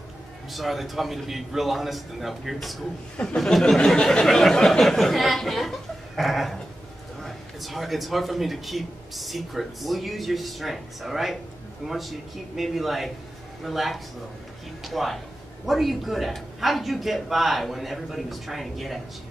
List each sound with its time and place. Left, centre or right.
0.5 s a man's voice: centre